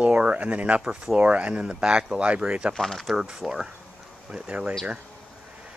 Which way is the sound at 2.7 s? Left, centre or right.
Centre.